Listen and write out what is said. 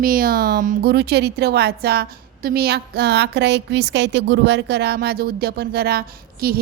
तुम्ही गुरुचरित्र वाचा, तुम्ही 11-21 काय ते गुरुवार करा, माझं उद्यापन करा की.